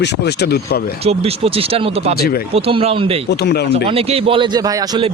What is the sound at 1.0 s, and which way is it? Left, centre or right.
A man's voice, right.